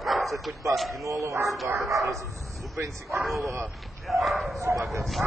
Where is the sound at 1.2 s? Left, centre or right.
Right.